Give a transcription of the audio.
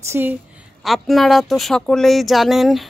আপনারা তো সকলেই জানেন।